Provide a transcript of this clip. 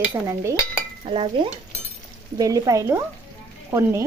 వేసానండి. అలాగే వెల్లిపాయలు కొన్ని.